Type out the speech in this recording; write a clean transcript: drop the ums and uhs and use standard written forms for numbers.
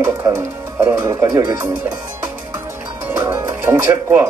심각한 발언으로까지 여겨집니다. 정책과.